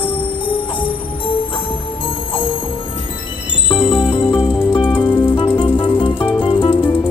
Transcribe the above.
(no speech)